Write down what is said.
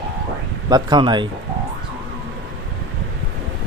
ভাত খাও নাই?